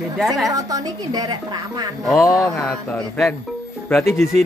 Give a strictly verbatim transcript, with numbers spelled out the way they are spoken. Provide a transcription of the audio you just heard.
Sing rata niki nderek Traman. Oh, ngaten. Friend. Berarti di sini.